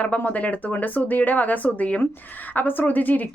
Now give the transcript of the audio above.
മുതലെടുത്തുകൊണ്ട് ശ്രുതിയുടെ വക ശ്രുതിയും. അപ്പോൾ ശ്രുതി ചിരിക്കും.